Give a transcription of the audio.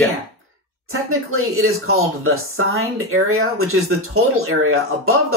Yeah. Technically, it is called the signed area, which is the total area above the